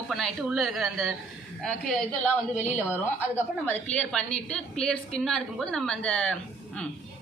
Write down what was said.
Open ஆகிட்டு உள்ளே இருக்கிற அந்த இதெல்லாம் வந்து வெளியில் வரும். அதுக்கப்புறம் நம்ம அதை கிளியர் பண்ணிவிட்டு கிளியர் ஸ்கின்னாக இருக்கும்போது நம்ம அந்த.